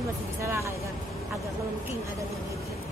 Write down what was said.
Masih bisa lah agak melengking, ada yang lecet.